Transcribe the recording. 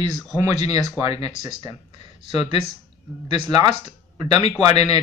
Is homogeneous coordinate system. So this last dummy coordinate.